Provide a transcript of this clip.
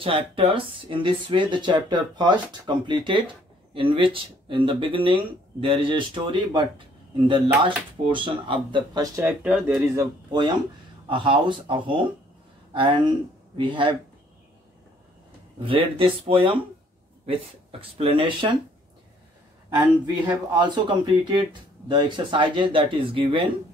Chapters in this way, the chapter first completed, in which in the beginning there is a story, but in the last portion of the first chapter there is a poem, A House, a Home, and we have read this poem with explanation, and we have also completed the exercises that is given.